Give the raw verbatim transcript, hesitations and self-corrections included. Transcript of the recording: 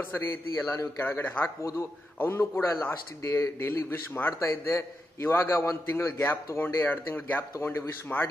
ಸರಿ ಐತಿ ಎಲ್ಲ ನೀವು ಕೆಳಗಡೆ ಹಾಕ್ಬೋದು. ಅವನು ಕೂಡ last day daily wish ಮಾಡ್ತಾ ಇದ್ದೆ. ಇವಾಗ ಒಂದು ತಿಂಗಳು ಗ್ಯಾಪ್ ತೊಗೊಂಡೆ, ಎರಡು ತಿಂಗಳು ಗ್ಯಾಪ್ ತೊಗೊಂಡೆ ವಿಶ್ ಮಾಡಿ.